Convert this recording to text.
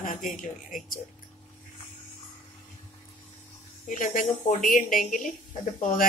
അതിൽ ഒഴിച്ചു കൊടുക്കാം. ഇതിലെന്തെങ്കിലും പൊടിയുണ്ടെങ്കിൽ അത് പോകാൻ.